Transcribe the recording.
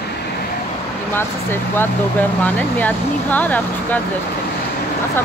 Դիմացս երկու հատ դոբերման են, մի հատ նիհար աղջկա ձեռք են։ Ասա։